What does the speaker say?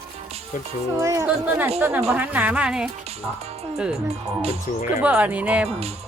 คนสูง สวยอะ ต้นนั้นบ่หันหน้ามานี่เออ คนสูง คือบ่อันนี้แน่